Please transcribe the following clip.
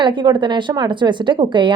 ഇളക്കി കൊടുത്തതിന് ശേഷം അടച്ചു വെച്ചിട്ട് കുക്ക് ചെയ്യാം.